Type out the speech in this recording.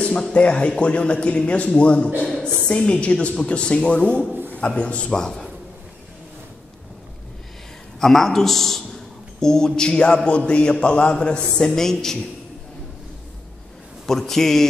Mesma terra e colheu naquele mesmo ano, sem medidas, porque o Senhor o abençoava. Amados, o diabo odeia a palavra semente, porque